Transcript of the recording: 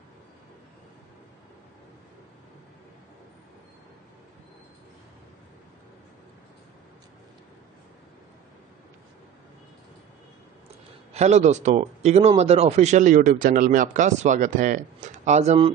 Hello दोस्तों, IGNOU mother official YouTube channel में आपका स्वागत है। आज हम